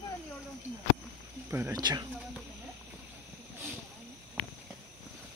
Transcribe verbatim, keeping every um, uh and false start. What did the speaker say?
Para allá.